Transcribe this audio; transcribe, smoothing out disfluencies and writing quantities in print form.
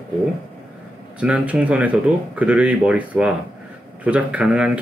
지난 총선에서도 그들의 머릿수와 조작 가능한.